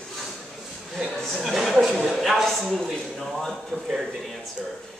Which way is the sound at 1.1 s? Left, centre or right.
Centre.